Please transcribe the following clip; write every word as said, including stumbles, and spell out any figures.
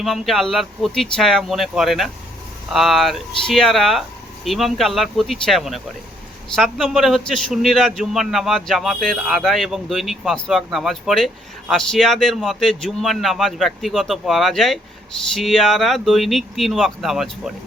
ইমামকে আল্লাহর প্রতিচ্ছায়া মনে করে না, আর শিয়ারা ইমামকে আল্লাহর প্রতিচ্ছায়া মনে করে। সাত নম্বরে হচ্ছে সুন্নিরা জুম্মার নামাজ জামাতের আদায় এবং দৈনিক পাঁচ ওয়াক্ত নামাজ পড়ে, আর শিয়াদের মতে জুম্মার নামাজ ব্যক্তিগত পড়া যায়, শিয়ারা দৈনিক তিন ওয়াক্ত নামাজ পড়ে।